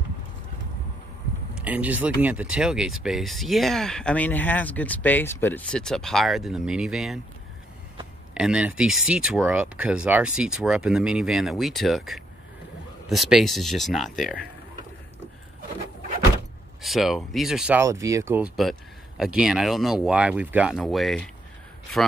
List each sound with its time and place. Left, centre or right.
1.5 s speech: centre
8.4 s speech: centre
16.8 s speech: centre